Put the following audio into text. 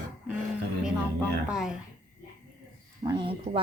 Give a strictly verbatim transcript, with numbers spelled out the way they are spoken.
อืมพี่น้องป้องไป วันนี้ผู้